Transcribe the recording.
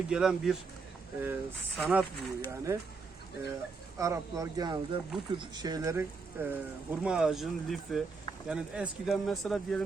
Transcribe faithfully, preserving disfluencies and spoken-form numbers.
Gelen bir e, sanat bu yani. E, Araplar genelde bu tür şeyleri e, hurma ağacının lifi, yani eskiden mesela diyelim.